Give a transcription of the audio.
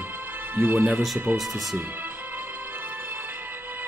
you were never supposed to see.